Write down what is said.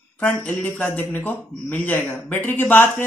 Front LED flash देखने को मिल जाएगा। बैटरी की बात करें।